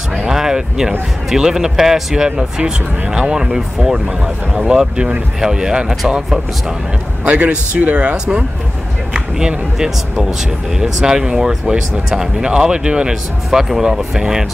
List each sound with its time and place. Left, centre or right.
0.1 s speech: centre
7.2 s speech: right
9.1 s speech: centre